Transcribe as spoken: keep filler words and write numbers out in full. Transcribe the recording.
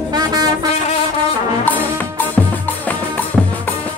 (no speech)